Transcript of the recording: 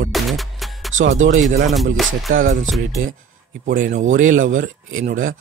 So அதோட இதெல்லாம் நம்மளுக்கு செட் ஆகாதுன்னு சொல்லிட்டு இப்போ என்னோட ஒரே லவர் என்னோட.